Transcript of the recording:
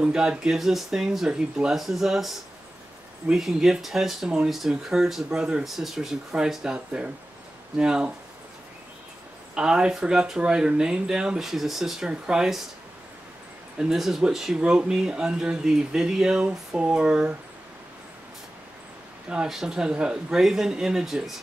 When God gives us things or He blesses us, we can give testimonies to encourage the brother and sisters in Christ out there. Now, I forgot to write her name down, but she's a sister in Christ. And this is what she wrote me under the video for, gosh, sometimes I have graven images.